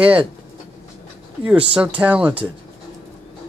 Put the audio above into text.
Ed, you're so talented.